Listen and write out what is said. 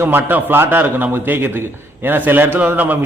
மட்டம் ஃப்ளாட்டாக இருக்கும் நமக்கு தேய்க்கிறதுக்கு. ஏன்னா சில இடத்துல வந்து நம்ம